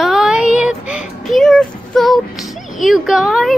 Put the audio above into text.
Guys, these are so cute, you guys.